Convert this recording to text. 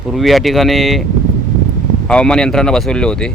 पूर्वी या ठिकाणी हवामान यंत्रणा बसवलेले होते.